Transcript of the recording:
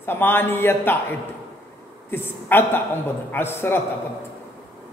സമാനിയത്ത 8, തിസ്അത്ത 9, അശ്റത്ത 10.